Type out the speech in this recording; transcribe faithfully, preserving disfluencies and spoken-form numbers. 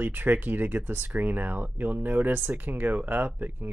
Tricky to get the screen out. You'll notice it can go up, it can